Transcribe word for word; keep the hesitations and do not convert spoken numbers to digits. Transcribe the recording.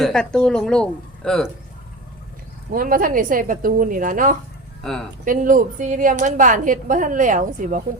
ประตูโล่ง เออ เหมือนบ่ทันได้ใส่ประตูนี่ล่ะเนาะ เออ เป็นรูปสี่เหลี่ยมเหมือนบ้านเฮ็ดบ่ทันแล้วจังซี่บ่คุณ